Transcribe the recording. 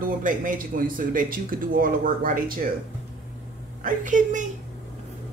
Doing black magic on you so that you could do all the work while they chill. Are you kidding me?